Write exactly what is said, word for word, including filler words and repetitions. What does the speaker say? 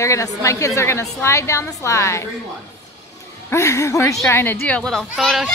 They're gonna, my kids are gonna slide down the slide. We're trying to do a little photo.